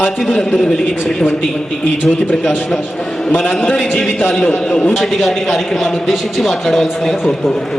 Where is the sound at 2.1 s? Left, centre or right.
Left.